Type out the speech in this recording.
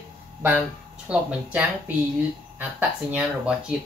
បានឆ្លុះបញ្ចាំងពីអត្តសញ្ញាណរបស់ជាតិ។